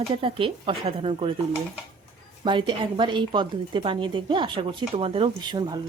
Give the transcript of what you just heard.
ভাজাটাকে অসাধারণ করে তুলবে। বাড়িতে একবার এই পদ্ধতিতে বানিয়ে দেখবে, আশা করছি তোমাদেরও ভীষণ ভালো।